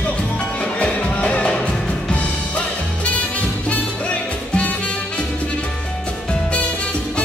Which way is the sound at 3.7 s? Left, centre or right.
Left.